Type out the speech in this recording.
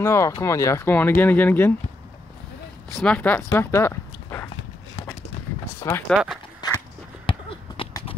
No, come on, yeah. Go on again, again, again. Smack that, smack that. Smack that.